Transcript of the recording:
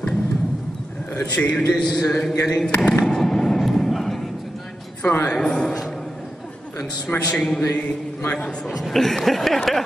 Achieved is getting to 95 and smashing the microphone.